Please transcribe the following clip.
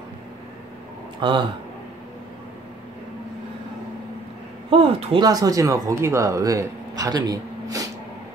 돌아서지 마. 거기가 왜 발음이.